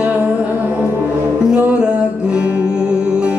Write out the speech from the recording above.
No ragu.